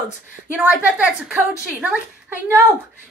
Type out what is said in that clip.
You know, I bet that's a code sheet. And I'm like, I know.